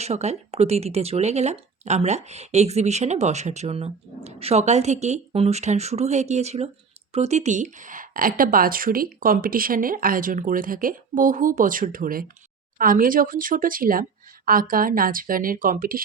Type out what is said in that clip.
সকাল প্রতীতিতে চলে গেলাম আমরা এক্সিবিশনে বসার জন্য। সকাল থেকেই অনুষ্ঠান শুরু হয়ে গিয়েছিল। প্রতীতি একটা বাৎসরিক কম্পিটিশানের আয়োজন করে থাকে বহু বছর ধরে। আমিও যখন ছোট ছিলাম আঁকা, নাচ গানের কম্পিটিশান।